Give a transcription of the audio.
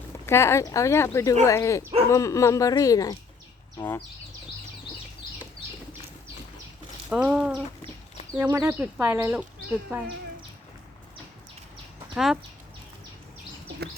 ค่ะเอาย่าไปดูไอ้มัมเบอรี่หน่อย อ๋อ เออ ยังไม่ได้ปิดไฟเลยลูก ปิดไฟ ครับ